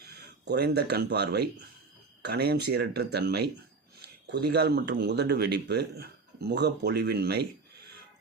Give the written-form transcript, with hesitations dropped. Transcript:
குறைந்த கண் பார்வை, கணையம் சீரற்ற தன்மை, குதிகால் மற்றும் உதடு வெடிப்பு, முகப்பொலிவின்மை.